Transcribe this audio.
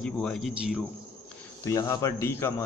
वो आएगी 0। तो यहाँ पर d का मान।